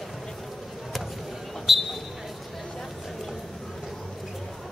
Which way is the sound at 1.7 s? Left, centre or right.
Centre.